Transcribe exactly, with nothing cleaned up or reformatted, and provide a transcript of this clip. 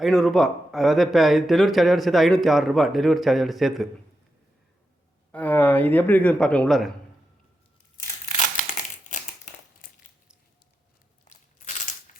ஐநூறுரூபா. அதாவது இப்போ டெலிவரி சார்ஜோடு சேர்த்து ஐநூற்றி ஆறு ரூபா டெலிவரி சார்ஜோடு சேர்த்து. இது எப்படி இருக்குதுன்னு பார்க்கலாம் உள்ளார.